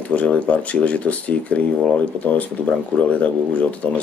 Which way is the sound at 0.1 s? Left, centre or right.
Left.